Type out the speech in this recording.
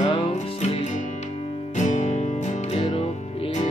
Closely, little.